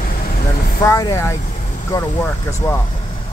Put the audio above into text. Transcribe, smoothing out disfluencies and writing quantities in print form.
And then Friday I go to work as well.